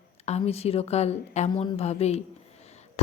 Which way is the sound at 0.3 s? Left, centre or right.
Left.